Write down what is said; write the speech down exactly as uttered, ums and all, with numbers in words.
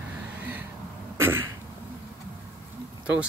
Todos.